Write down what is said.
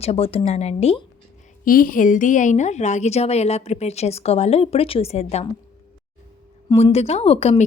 చూపించబోతున్నానండి. ఈ హెల్దీ అయిన రాగి జావ ఎలా ప్రిపేర్ చేసుకోవాలో ఇప్పుడు చూసేద్దాం. ముందుగా ఒక